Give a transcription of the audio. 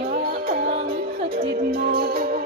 Ang hatid mo.